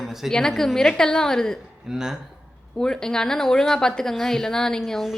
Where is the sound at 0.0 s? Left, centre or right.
Centre.